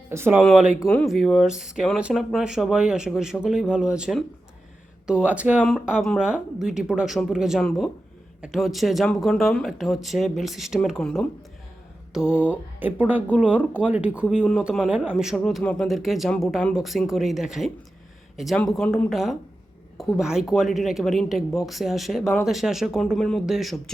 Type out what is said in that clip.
আসসালামু আলাইকুম ভিউয়ার্স, কেমন আছেন আপনারা সবাই? আশা করি সকলেই ভালো আছেন। তো আজকে আমরা দুইটি প্রোডাক্ট সম্পর্কে জানবো। একটা হচ্ছে জাম্বু কন্ডম, একটা হচ্ছে বেল্ট সিস্টেমের কন্ডম। তো এই প্রোডাক্টগুলোর কোয়ালিটি খুবই উন্নত মানের। আমি সর্বপ্রথম আপনাদেরকে জাম্বুটা আনবক্সিং করেই দেখাই। এই জাম্বু কন্ডমটা খুব হাই কোয়ালিটির, একেবারে ইনটেক বক্সে আসে। বাংলাদেশে আসে কন্ডমের মধ্যে সবচেয়ে।